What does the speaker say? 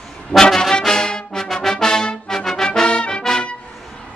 (no speech)